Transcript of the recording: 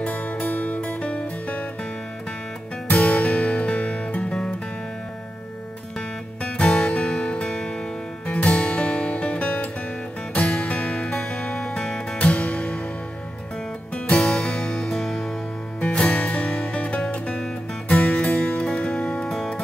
(no speech)